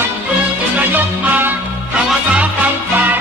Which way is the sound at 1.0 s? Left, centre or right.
Right.